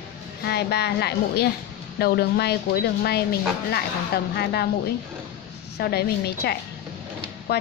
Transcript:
2 3 lại mũi này. Đầu đường may, cuối đường may mình lại khoảng tầm 2-3 mũi. Sau đấy mình mới chạy. Qua.